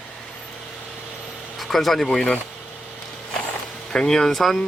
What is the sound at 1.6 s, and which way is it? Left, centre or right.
Speech, centre.